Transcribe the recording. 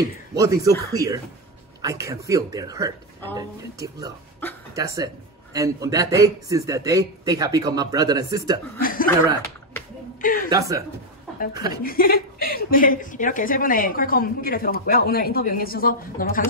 One thing so clear, I can feel their hurt and their deep love. That's it. And on that day, since that day, they have become my brother and sister. Yeah, right. That's it. 네, 이렇게 세 분의 퀄컴 후기를 들어봤고요. 오늘 인터뷰 응해주셔서 너무 감사합니다.